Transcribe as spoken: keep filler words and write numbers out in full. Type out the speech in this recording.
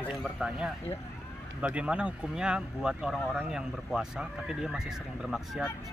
Izin bertanya, Ya. Bagaimana hukumnya buat orang-orang yang berpuasa tapi dia masih sering bermaksiat?